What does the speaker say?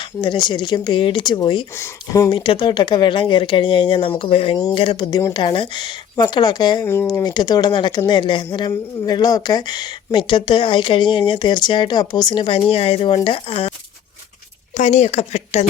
അന്നേരം ശരിക്കും പേടിച്ച് പോയി. മുറ്റത്തോട്ടൊക്കെ വെള്ളം കയറി കഴിഞ്ഞ് കഴിഞ്ഞാൽ നമുക്ക് ഭയങ്കര ബുദ്ധിമുട്ടാണ്. മക്കളൊക്കെ മുറ്റത്തൂടെ നടക്കുന്നതല്ലേ. അന്നേരം വെള്ളമൊക്കെ മുറ്റത്ത് ആയി കഴിഞ്ഞ് കഴിഞ്ഞാൽ തീർച്ചയായിട്ടും അപ്പൂസിന് പനിയായതുകൊണ്ട് പനിയൊക്കെ പെട്ടെന്ന്.